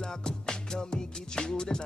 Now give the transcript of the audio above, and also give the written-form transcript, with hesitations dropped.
Lock, we can make it through the night.